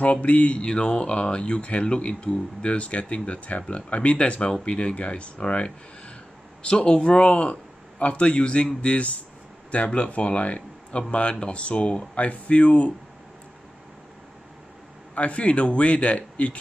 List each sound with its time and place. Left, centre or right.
0.0 s speech: left
15.1 s speech: left